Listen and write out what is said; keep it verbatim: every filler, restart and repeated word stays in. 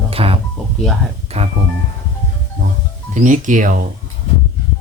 ครับ ก็เกลี่ยให้ ครับผม เนาะทีนี้เกี่ยว